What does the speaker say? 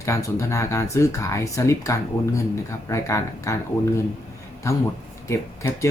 การสนทนาการซื้อขายสลิปการโอนเงินนะครับ รายการการโอนเงินทั้งหมดเก็บ capture.